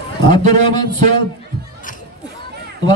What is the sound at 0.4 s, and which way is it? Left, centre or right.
Speech, right.